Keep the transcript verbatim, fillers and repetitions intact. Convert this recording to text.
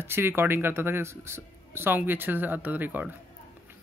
अच्छी रिकॉर्डिंग करता था, सॉन्ग भी अच्छे से आता था रिकॉर्ड।